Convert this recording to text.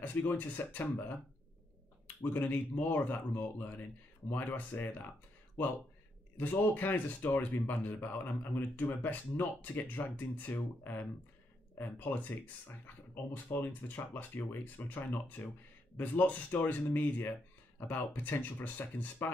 As we go into September, we're going to need more of that remote learning. And why do I say that? Well, there's all kinds of stories being bandied about, and I'm going to do my best not to get dragged into politics. I almost fallen into the trap last few weeks, so I'm trying not to. There's lots of stories in the media about potential for a second spike.